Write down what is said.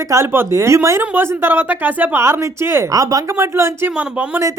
కాలిపోద్ది. ఈ మైనం పోసిన తర్వాత కాసేపు ఆరనిచ్చి ఆ బంకమట్టిలోంచి మన బొమ్మనైతే